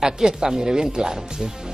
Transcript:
Aquí está, mire, bien claro. Sí.